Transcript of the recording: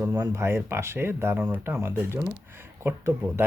মুসলমান ভাইয়ের পাশে দাঁড়ানোটা আমাদের জন্য কর্তব্য।